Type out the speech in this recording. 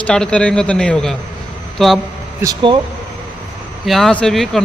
Start करेंगे तो नहीं होगा। तो आप इसको यहाँ से भी।